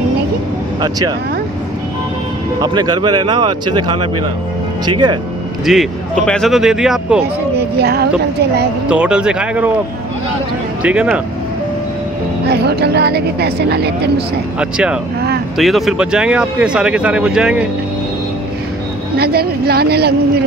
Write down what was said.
की। अच्छा। हाँ। अपने घर पे रहना और अच्छे से खाना पीना, ठीक है जी। तो पैसा तो दे दिया आपको? पैसे दे दिया, होटल से लाए। तो होटल से खाया करो आप, ठीक है ना? और होटल वाले भी पैसे ना लेते मुझसे। अच्छा। हाँ। तो ये तो फिर बच जाएंगे आपके, सारे के सारे बच जाएंगे। मैं जब लाने लगूंगी।